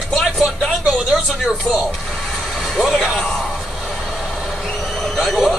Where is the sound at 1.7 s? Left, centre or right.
Left.